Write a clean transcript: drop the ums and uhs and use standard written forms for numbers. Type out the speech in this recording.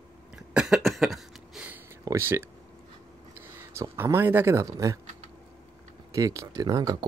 美味しい。そう、甘いだけだとね、ケーキってなんかこ